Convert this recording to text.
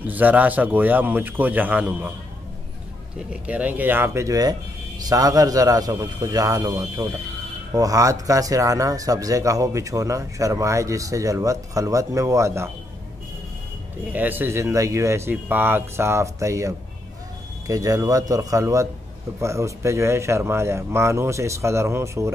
ज़रा सा गोया मुझको जहानुमा। ठीक है, कह रहे हैं कि यहाँ पे जो है सागर ज़रा सा मुझको जहानुमा छोटा हो, हाथ का सिराना सब्ज़े का हो बिछोना, शर्माए जिससे जलवत खलवत में वो अदा हो। ठीक है, ऐसी ज़िंदगी हो, ऐसी पाक साफ तैयब के जलवत और खलवत उस पर जो है शर्मा जाए। मानूस इस कदर हूँ सूरत।